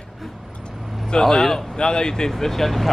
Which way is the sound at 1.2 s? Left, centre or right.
Centre.